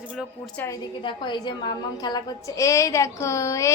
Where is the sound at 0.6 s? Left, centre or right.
Centre.